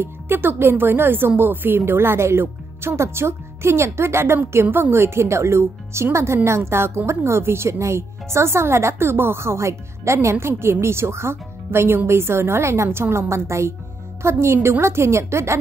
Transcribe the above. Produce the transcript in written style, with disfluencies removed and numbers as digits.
Tiếp tục đến với nội dung bộ phim Đấu La Đại Lục. Trong tập trước, Thiên Nhận Tuyết đã đâm kiếm vào người Thiên Đạo Lưu, chính bản thân nàng ta cũng bất ngờ vì chuyện này, rõ ràng là đã từ bỏ khảo hạch, đã ném thanh kiếm đi chỗ khác, vậy nhưng bây giờ nó lại nằm trong lòng bàn tay. Thoạt nhìn đúng là Thiên Nhận Tuyết đã